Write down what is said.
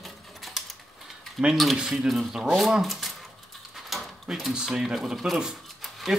Manually feed it into the roller. We can see that with a bit of